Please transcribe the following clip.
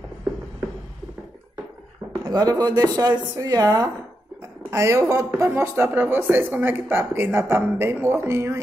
Agora eu vou deixar esfriar. Aí eu volto para mostrar para vocês como é que tá, porque ainda tá bem morninho ainda.